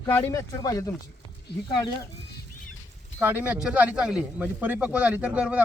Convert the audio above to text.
काडी मॅच्युअर पाहिजे तुमची. ही काडी काडी मॅच्युअर झाली चांगली, म्हणजे परिपक्व झाली तर गर्भ.